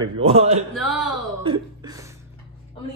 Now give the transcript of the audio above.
If you want. No. I'm gonna